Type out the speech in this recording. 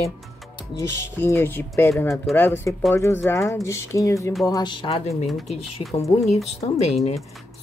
Disquinhos de pedra natural, você pode usar disquinhos emborrachados mesmo, que eles ficam bonitos também, né?